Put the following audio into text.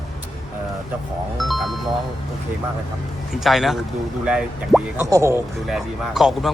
เจ้าของกับลูกน้องโอเคมากเลยครับ ถึงใจนะ ดูแลอย่างดีครับ โอ้โห ดูแลดีมาก ขอบคุณมาก.